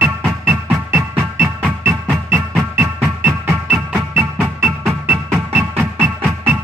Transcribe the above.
(no speech)